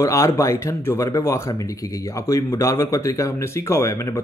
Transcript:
और arbeiten जो verb है वो आखिर में लिखी गई है। आपको ये मोडाल वर्ब का तरीका हमने सीखा हुआ है, मैंने।